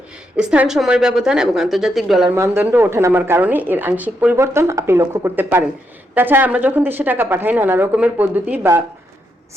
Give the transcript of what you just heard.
স্থান, সময়ের ব্যবধান এবং আন্তর্জাতিক ডলার মানদণ্ড ওঠানামার কারণে এর আংশিক পরিবর্তন আপনি লক্ষ্য করতে পারেন। তাছাড়া আমরা যখন দেশে টাকা পাঠাই, নানা রকমের পদ্ধতি বা